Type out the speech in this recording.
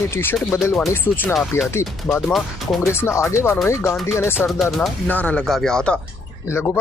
T shirt બદલવાની સૂચના આપી હતી. બાદમાં કોંગ્રેસના આગેવાનોએ ગાંધી અને સરદારના નારા લગાવ્યા હતા. લઘુભા.